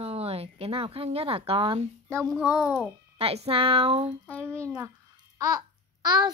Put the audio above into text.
Rồi, cái nào khác nhất hả con? Đồng hồ. Tại sao? Tại vì nó.